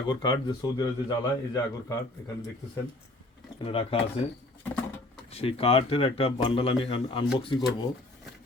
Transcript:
আগর কাঠ যে সৌদি আরবে জ্বালায়, এই যে আগর কাঠ এখানে দেখতেছেন, এখানে রাখা আছে। সেই কাঠের একটা বান্ডাল আমি আনবক্সিং করব।